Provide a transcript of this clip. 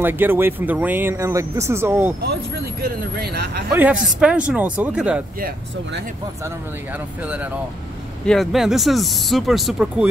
Like get away from the rain, and like this is all. Oh, it's really good in the rain. Oh, you have suspension also. Look at that. Yeah. So when I hit bumps, I don't feel it at all. Yeah, man, this is super, super cool.